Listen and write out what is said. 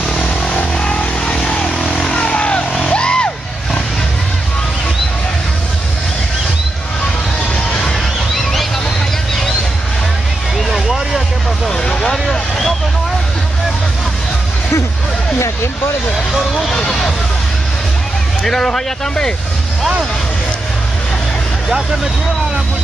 ¿Y los guardias qué pasó? ¿Los guardias? No, pues no es. ¿Y a quién por eso? Por gusto. Míralos allá también. Ah, ya se metieron a la